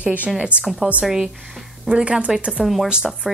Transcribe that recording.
It's compulsory. Really can't wait to film more stuff for